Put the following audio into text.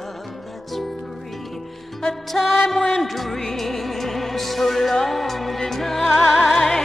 That's free, a time when dreams so long denied.